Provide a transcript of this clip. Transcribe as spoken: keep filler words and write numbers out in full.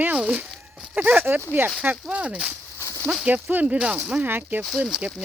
มว เอิดเบียกคักว่านี่ มาเก็บฟืนพี่น้องมาหาเก็บฟืนเก็บ